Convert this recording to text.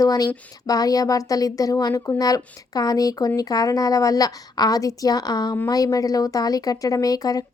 అని భార్యాభర్తలిద్దరూ అనుకున్నారు. కానీ కొన్ని కారణాల వల్ల ఆదిత్య ఆ అమ్మాయి మెడలో తాళి కట్టడమే కరెక్ట్.